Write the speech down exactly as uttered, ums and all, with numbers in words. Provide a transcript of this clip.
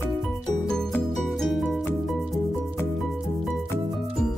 (no speech)